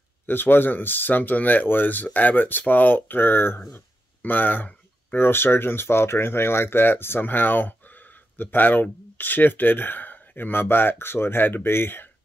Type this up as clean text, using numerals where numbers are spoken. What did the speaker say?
This wasn't something that was Abbott's fault or my neurosurgeon's fault or anything like that. Somehow the paddle shifted in my back, so it had to be